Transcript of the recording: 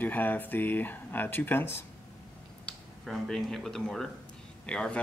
Do have the 2 pins from being hit with the mortar. They are